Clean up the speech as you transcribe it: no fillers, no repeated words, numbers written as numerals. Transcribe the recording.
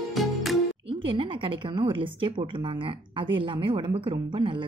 இங்கே என்னென்ன கிடைக்கும்னு ஒரு லிஸ்ட்டே போட்டிருந்தாங்க. அது எல்லாமே உடம்புக்கு ரொம்ப நல்லது.